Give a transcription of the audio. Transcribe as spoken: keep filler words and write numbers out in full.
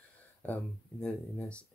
Um, in the in this.